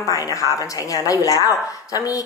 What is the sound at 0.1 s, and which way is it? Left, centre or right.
Speech, left.